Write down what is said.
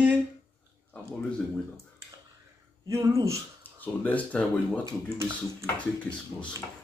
I'm always a winner. You lose. So next time when you want to give me soup, you take a small soup.